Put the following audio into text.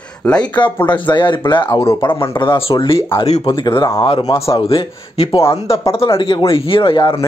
Lyca production தயாரிப்பில் அவர் ஒரு படம் பண்ணுறதா சொல்லி அறிவிப்பு வந்து கிட்டத்தட்ட 6 மாதம் ஆகுது. இப்போ அந்த படத்தில் நடிக்கக்கூடிய ஹீரோ யாருன்னு